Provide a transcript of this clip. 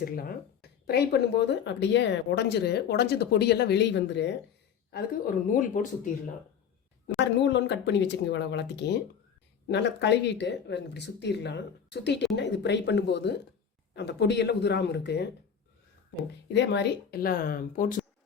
வச்சிடலாம். ஃப்ரை பண்ணும்போது அப்படியே உடஞ்சிரு. உடஞ்சி இந்த பொடியெல்லாம் வெளியே வந்துடும். அதுக்கு ஒரு நூல் போட்டு சுற்றிடலாம். இந்த மாதிரி நூல் ஒன்று கட் பண்ணி வச்சுக்கோங்க. வளர்த்திக்கு நல்லா கழுவிட்டு இப்படி சுற்றிடலாம். சுற்றிட்டிங்கன்னா இது ஃப்ரை பண்ணும்போது அந்த பொடியெல்லாம் உதிராமல் இருக்குது. இதே மாதிரி எல்லாம் போட்டு.